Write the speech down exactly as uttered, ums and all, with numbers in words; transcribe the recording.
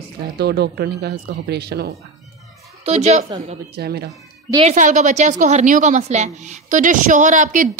तो डॉक्टर ने कहा उसका ऑपरेशन होगा। तो जब साल का बच्चा है मेरा, डेढ़ साल का बच्चा है, उसको हर्नियों का मसला है। तो जो शोहर आपके।